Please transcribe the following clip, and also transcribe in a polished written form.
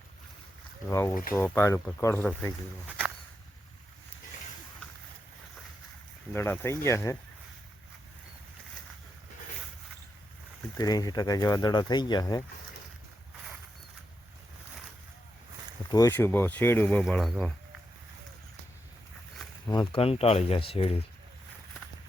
આવું તો પાડ ઉપર કડોતર થઈ ગયું, દડા થઈ ગયા છે. 70-80% જેવા દડા થઈ ગયા છે. ટોસ્યું બહુ, શેડ્યું બહુ બાળા. તો હા, કંટાળી ગયા શેડી.